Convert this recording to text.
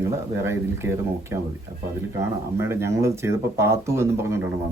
നിങ്ങൾ വേറെ ഇതിൽ കയറി നോക്കിയാൽ മതി. അപ്പോൾ അതിൽ കാണാം അമ്മയുടെ. ഞങ്ങൾ ചെയ്തപ്പോൾ പാത്തു എന്നും പറഞ്ഞുകൊണ്ടാണ്.